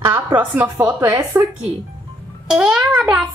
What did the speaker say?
A próxima foto é essa aqui. Eu abracei.